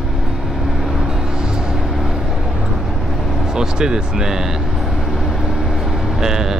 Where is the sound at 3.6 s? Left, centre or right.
Centre.